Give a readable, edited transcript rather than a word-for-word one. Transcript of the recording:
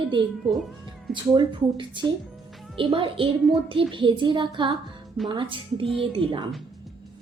দেখব ঝোল ফুটছে। এবার এর মধ্যে ভেজে রাখা মাছ দিয়ে দিলাম।